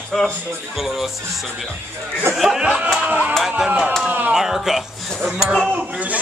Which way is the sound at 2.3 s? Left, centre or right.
Centre.